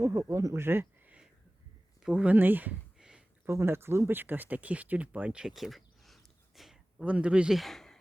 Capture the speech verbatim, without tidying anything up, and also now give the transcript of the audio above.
Он уже повний, повна клумбочка ось таких тюльпанчиків. Вон, друзі.